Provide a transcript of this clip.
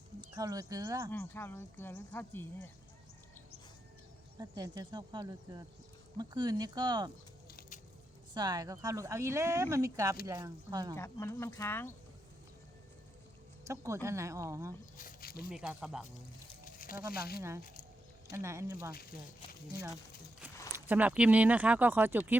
ข้าวโรยเกลือ ข้าวโรยเกลือหรือข้าวจี่นี่แหละ ป้าแตนจะชอบข้าวโรยเกลือ เมื่อคืนนี้ก็ สายก็ข้าวโรยเอาอีเล่มันมีกราบอีแรงข้าว จับมันค้าง ต้องกดอันไหนออกฮะ มันมีการกระบัง แล้วก็บังที่ไหน อันไหนอันนี้บอก เนี่ย นี่เหรอ สำหรับคลิปนี้นะคะ ก็ขอจบคลิป